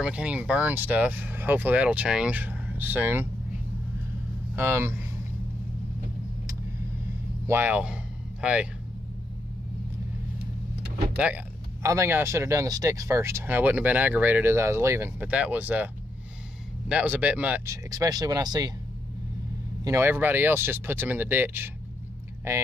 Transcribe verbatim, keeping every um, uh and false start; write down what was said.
We can't even burn stuff. Hopefully that'll change soon. Um, wow. Hey. That, I think I should have done the sticks first. I wouldn't have been aggravated as I was leaving. But that was, uh, that was a bit much, especially when I see, you know, everybody else just puts them in the ditch. And